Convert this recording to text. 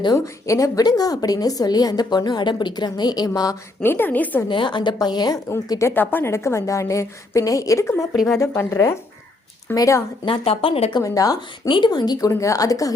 என்ன விடுங்க அப்படின்னு சொல்லி அந்த பொண்ணு அடம் பிடிக்கிறாங்க. ஏமா நீ தானே சொன்ன அந்த பையன் உன்கிட்ட தப்பா நடக்க வந்தான்னு, பின்ன எதுக்குமா பிடிவாதம் பண்ற? மேடம் நான் தப்பாக நடக்க வந்தா நீடு வாங்கி கொடுங்க, அதுக்காக.